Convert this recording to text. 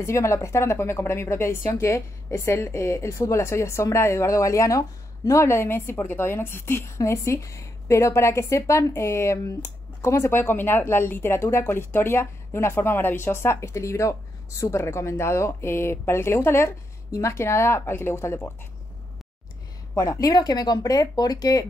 Principio me lo prestaron, después me compré mi propia edición, que es el Fútbol a Sol y a Sombra de Eduardo Galeano. No habla de Messi porque todavía no existía Messi, pero para que sepan cómo se puede combinar la literatura con la historia de una forma maravillosa, este libro súper recomendado para el que le gusta leer y más que nada al que le gusta el deporte. Bueno, libros que me compré porque